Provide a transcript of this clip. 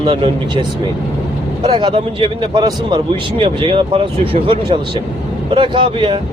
Önünü kesmeyin. Bırak, adamın cebinde parası mı var? Bu işi mi yapacak ya da parası yok, şoför mü çalışacak? Bırak abi ya.